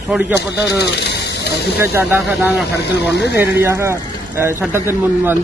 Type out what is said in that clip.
சோடிக்கப்பட்ட ஒரு குற்றச்சாட்டாக நாங்கள் கருத்தில் கொண்டு நேரடியாக சட்டத்தின் முன் வந்து.